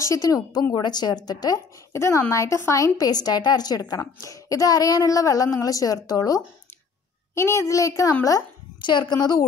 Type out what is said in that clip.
ആവശ്യത്തിന് ഉപ്പും കൂടെ ചേർത്തിട്ട് ഇത് നന്നായിട്ട് ഫൈൻ പേസ്റ്റായിട്ട് അരച്ചെടുക്കണം. ഇത് അരയാനുള്ള വെള്ളം നിങ്ങൾ ചേർത്തോളൂ. ഇനി ഇതിലേക്ക് നമ്മൾ ചേർക്കുന്നത്